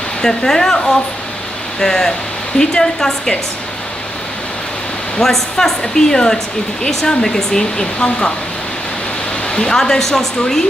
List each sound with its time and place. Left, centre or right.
0.2 s speech: centre
5.2 s speech: centre
9.5 s speech: left
9.8 s speech: centre